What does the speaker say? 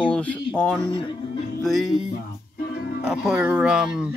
On the upper